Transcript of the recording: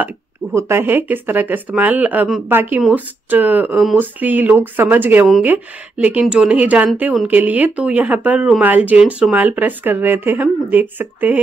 होता है, किस तरह का इस्तेमाल। बाकी मोस्टली लोग समझ गए होंगे, लेकिन जो नहीं जानते उनके लिए। तो यहाँ पर रुमाल, जेंट्स रुमाल प्रेस कर रहे थे हम, देख सकते हैं।